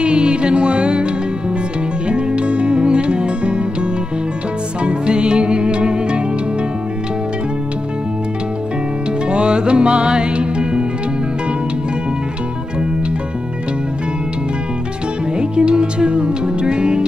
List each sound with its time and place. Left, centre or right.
0.0 s music: right
2.0 s music: right
4.8 s music: right
9.3 s music: right
15.3 s music: right